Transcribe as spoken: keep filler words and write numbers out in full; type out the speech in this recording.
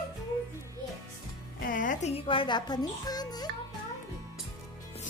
É, tem que guardar pra limpar, né?